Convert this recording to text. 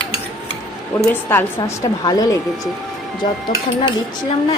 ওর বেশ তালশাঁসটা ভালো লেগেছে, যতক্ষণ না দিচ্ছিলাম না।